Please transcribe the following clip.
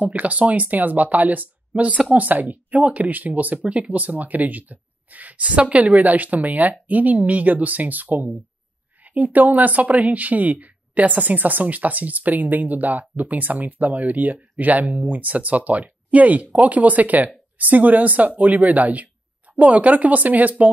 complicações, tem as batalhas, mas você consegue. Eu acredito em você, por que que você não acredita? Você sabe que a liberdade também é inimiga do senso comum. Então, né, só pra gente ter essa sensação de estar se desprendendo do pensamento da maioria, já é muito satisfatório. E aí, qual que você quer? Segurança ou liberdade? Bom, eu quero que você me responda.